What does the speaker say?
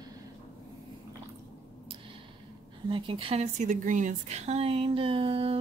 And I can kind of see the green is kind of